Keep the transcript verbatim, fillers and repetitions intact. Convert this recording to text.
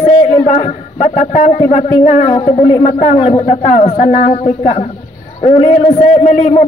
Limbah batatang tiba tingang tubuli matang lebu tatau sanang tika. Uli luse melimu.